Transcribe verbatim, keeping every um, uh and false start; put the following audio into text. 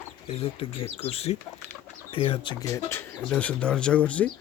এই যে একটা গেট করছি, এই হচ্ছে গেট, এটা হচ্ছে দরজা করছি।